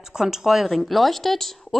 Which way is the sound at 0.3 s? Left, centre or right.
Centre.